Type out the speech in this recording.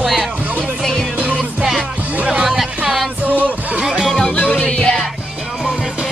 Saying Luda's back, put on that Condor, and then a Luda yak.